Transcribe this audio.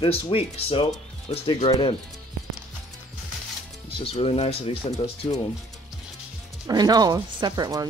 this week. So let's dig right in. It's just really nice that he sent us two of them. I know, separate ones.